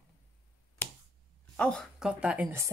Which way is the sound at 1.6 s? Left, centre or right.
Centre.